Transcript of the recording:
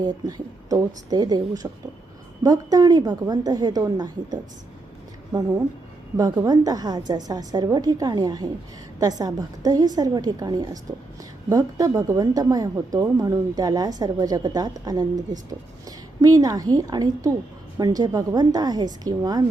येत नाही, तोच ते देऊ शकतो. भक्त आणि भगवंत हे दोन नाहीतच. म्हणून भगवंत हा जसा सर्व ठिकाणी आहे तसा भक्तही सर्व ठिकाणी असतो. भक्त भगवंतमय होतो, म्हणून त्याला सर्व जगतात आनंद दिसतो. मी नाही आणि तू म्हणजे भगवंत आहेस किंवा.